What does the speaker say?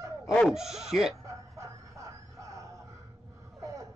Oh, shit.